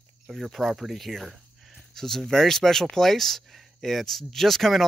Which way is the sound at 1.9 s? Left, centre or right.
Centre.